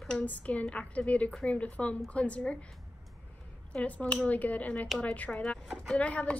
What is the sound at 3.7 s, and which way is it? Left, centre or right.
Speech, centre.